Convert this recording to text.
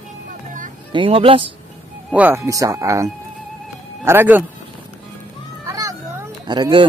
Yang 15. Wah, bisaan. Arageng. Arageng.